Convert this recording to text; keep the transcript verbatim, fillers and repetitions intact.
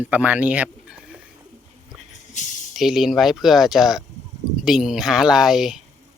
ประมาณนี้ครับ เทลีนไว้เพื่อจะ ดิ่งหาลาย